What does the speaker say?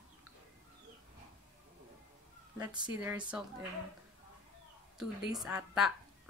Let's see the result in 2 days ata.